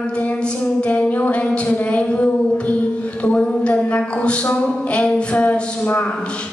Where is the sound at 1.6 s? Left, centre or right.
Left.